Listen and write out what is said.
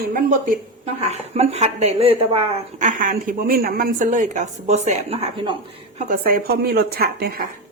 มันบ่ติดเนาะค่ะมันผัดได้เลยแต่ว่าอาหารที่บ่มีน้ำมันซะเลยก็สิบ่แซ่บเนาะคะพี่น้องเฮาก็ใส่พอมีรสชาติเนี่ยค่ะ